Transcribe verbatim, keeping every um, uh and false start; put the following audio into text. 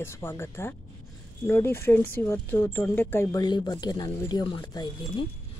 ಸ್ವಾಗತ. ನೋಡಿ ಫ್ರೆಂಡ್ಸ್, ಇವತ್ತು ತೊಂಡೆಕಾಯಿ ಬಳ್ಳಿ ಬಗ್ಗೆ ನಾನು ವಿಡಿಯೋ ಮಾಡ್ತಾಯಿದ್ದೀನಿ.